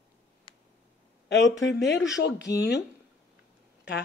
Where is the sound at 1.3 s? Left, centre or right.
Left.